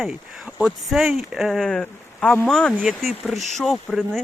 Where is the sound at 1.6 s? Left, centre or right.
Centre.